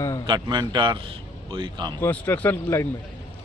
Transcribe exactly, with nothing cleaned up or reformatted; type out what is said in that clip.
Carpenter वही काम। Construction line में।